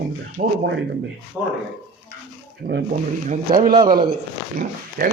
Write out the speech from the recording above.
100 போனடி தம்பி, போனடி. எனக்கு தேவையில்லாத வேலை அது.